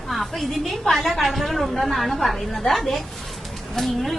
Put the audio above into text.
അപ്പൊ ഇതിന്റെയും പല കളറുകൾ ഉണ്ടെന്നാണ് പറയുന്നത്. അതെ, അപ്പൊ നിങ്ങൾ.